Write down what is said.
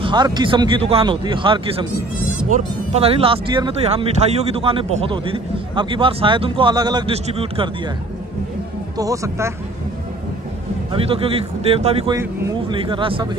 हर किस्म की दुकान होती है, हर किस्म की। और पता नहीं लास्ट ईयर में तो यहाँ मिठाइयों की दुकानें बहुत होती थी, अब की बार शायद उनको अलग अलग डिस्ट्रीब्यूट कर दिया है, तो हो सकता है। अभी तो क्योंकि देवता भी कोई मूव नहीं कर रहा, सब।